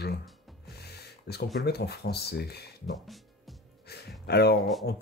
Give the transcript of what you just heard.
Est-ce qu'on peut le mettre en français? Non. Alors, on